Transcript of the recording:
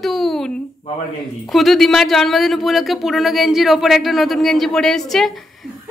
নতুন খুদু দিমার জন্মদিন উপলক্ষে পুরনো গেঞ্জির ওপর একটা নতুন গেঞ্জি পরে এসছে।